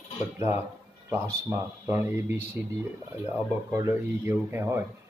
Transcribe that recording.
બધા ક્લાસમાં ત્રણ ABCD એટલે અ બ ક ડ ઈ કે એવું કંઈ હોય.